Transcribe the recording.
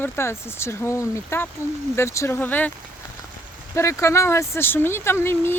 Вертаюся з чергового мітапу, де в чергове переконалася, що мені там не місце.